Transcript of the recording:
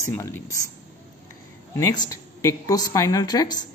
Limbs. Next, tectospinal tracts.